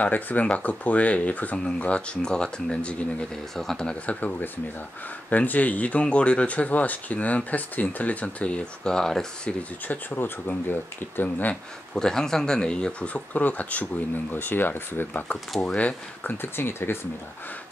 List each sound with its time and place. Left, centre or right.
0.0 s speech: left; by 3.9 s centre
4.0 s speech: left
9.8 s speech: left
11.9 s speech: centre
13.1 s speech: left
15.7 s speech: centre
16.3 s speech: left